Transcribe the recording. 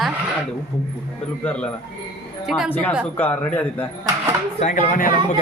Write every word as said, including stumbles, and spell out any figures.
ಅದೇ ಉಪ್ಪು ಉಪ್ಪು ಉಪ್ಪು ಚಿಕನ್. ಚಿಕನ್ ಸುಕ್ಕ ರೆಡಿ ಆದಿತ್ತ. ಸಾಯಂಕಾಲ ಮನೆಯಲ್ಲ.